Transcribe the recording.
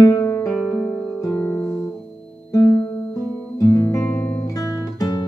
(no speech)